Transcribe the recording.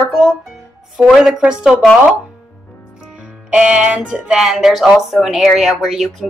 Circle for the crystal ball. And then there's also an area where you can